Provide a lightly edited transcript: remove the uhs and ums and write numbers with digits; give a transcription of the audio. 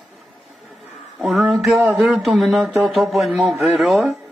انہاں نے کہیا، حضرت، تو منا چوتھو پنجواں پھیرو ہے۔